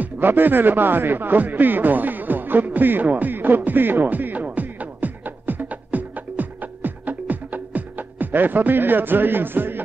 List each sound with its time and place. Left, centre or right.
0.0 s music: right